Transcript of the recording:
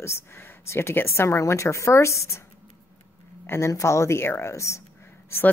So you have to get summer and winter first, and then follow the arrows. So